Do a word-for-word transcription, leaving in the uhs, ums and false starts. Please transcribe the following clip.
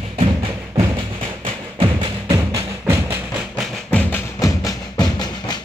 (no speech)